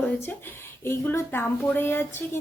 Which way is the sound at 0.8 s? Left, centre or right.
Left.